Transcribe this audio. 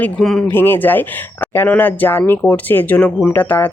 ঘুম ভেঙে যায়, কেননা জার্নি করছে, এর জন্য ঘুমটা তাড়াতাড়ি।